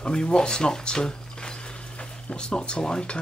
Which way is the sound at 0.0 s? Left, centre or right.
Left.